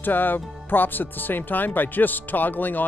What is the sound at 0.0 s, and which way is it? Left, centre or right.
A man's voice, left.